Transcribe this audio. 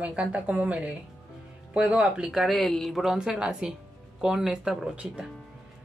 Me encanta cómo me puedo aplicar el bronzer así, con esta brochita.